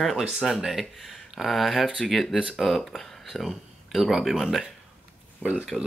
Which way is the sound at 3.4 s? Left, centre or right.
Centre.